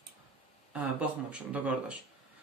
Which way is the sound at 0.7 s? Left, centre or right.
Centre.